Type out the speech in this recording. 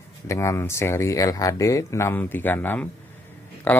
dengan seri LHD 636. Kalau